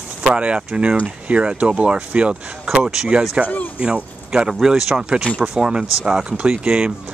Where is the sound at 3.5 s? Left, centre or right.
Left.